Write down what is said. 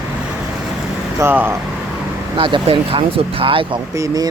ก็ น่าจะเป็นครั้งสุดท้ายของปีนี้